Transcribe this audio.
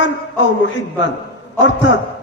আও মুহিব্বান, অর্থাৎ।